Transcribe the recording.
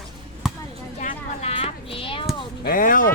จักก็รับแล้ว แมว